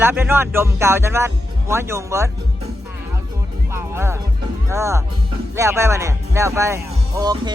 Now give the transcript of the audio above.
หลับได้นอนดมกาวจนว่าหัวยุงเบิด เอาชุดเปล่า เออ เออ แล้วไปวะเนี่ยแล้วไป โอเค